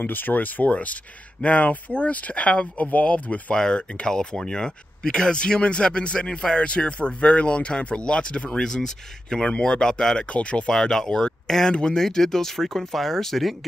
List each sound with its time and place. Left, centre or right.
0.0 s speech: left
3.5 s speech: left
10.7 s speech: centre